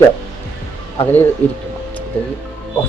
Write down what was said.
അങ്ങനെ ഇരിക്കണം. ഇത്.